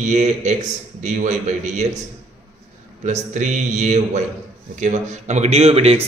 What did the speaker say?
Ax dy by dx plus 3ay. ஓகேவா? நமக்கு dy by dx.